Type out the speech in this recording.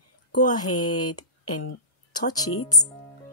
Go ahead and touch it.